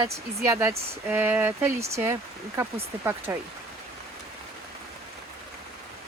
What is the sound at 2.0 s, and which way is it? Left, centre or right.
Speech, centre.